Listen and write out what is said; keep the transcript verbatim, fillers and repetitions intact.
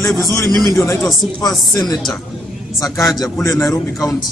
Vizuri, mimi ndio naitwa Super Senator Sakaja kule Nairobi County.